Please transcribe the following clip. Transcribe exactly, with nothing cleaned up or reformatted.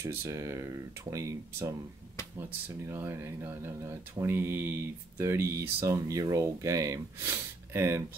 Is a twenty some, what, seventy-nine, eighty-nine, ninety-nine, twenty, thirty some year old game, and.